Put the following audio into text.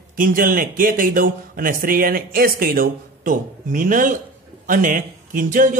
કિંજલને કે કહી દઉં અને શ્રેયાને એસ કહી દઉં, તો મિનલ અને કિંજલ જો